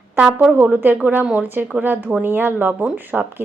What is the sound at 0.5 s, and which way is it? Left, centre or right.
Speech, right.